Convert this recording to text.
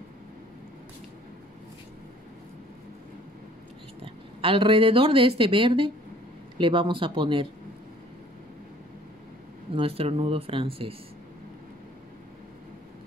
Ahí está. Alrededor de este verde le vamos a poner nuestro nudo francés.